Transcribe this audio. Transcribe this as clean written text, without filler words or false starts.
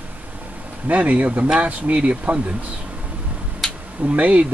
Many of the mass media pundits who made